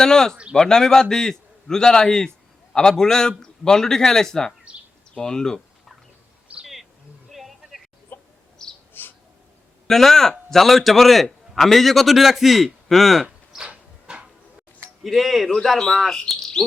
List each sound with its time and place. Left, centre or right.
0.0 s a man's voice: centre
6.5 s a sound: right
7.3 s a sound: centre
8.1 s chicken: left
8.9 s bird: left
9.8 s a man's voice: centre
13.7 s a sound: right
15.0 s a man's voice: centre
16.6 s frog: centre